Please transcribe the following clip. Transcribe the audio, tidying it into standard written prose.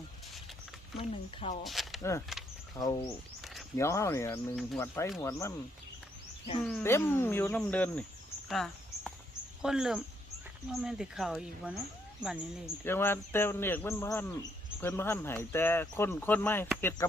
มานึ่งข้าว เออ ข้าวเหนียวเฮาเนี่ย นึ่งหวดไปหวดมัน ค่ะ เต็มอยู่นำเดิ่นนี่ ค่ะ คนเริ่มว่าแม่นสิเข้าอีกบ่เนาะ บัดนี้เลข จังว่าแต่เลขมันบ่ทัน เพิ่นบ่ทันให้ แต่คนมาเฮ็ดกับ